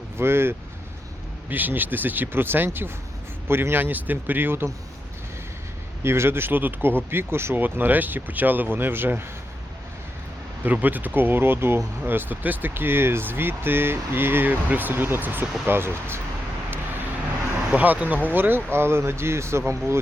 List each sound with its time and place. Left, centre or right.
0.2 s speech: right
1.5 s speech: right
6.0 s speech: right
10.6 s speech: right
17.7 s speech: right